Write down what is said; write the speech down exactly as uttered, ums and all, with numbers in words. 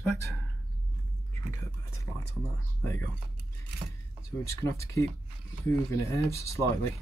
Try and get a better light on that. There you go. So we're just gonna have to keep moving it ever so slightly.